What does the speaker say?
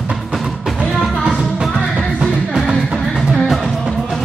Èèyàn Pasuma ẹ̀ sì kẹ̀kẹ́.